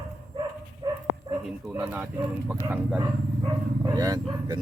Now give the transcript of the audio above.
Ihinto na natin yung pagtanggal. Ayan, ganyan.